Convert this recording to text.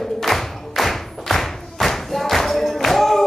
(no speech)